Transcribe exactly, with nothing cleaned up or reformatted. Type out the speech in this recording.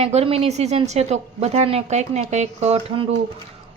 ગરમીની સિઝન છે તો બધાને કંઈક ને કંઈક ઠંડુ.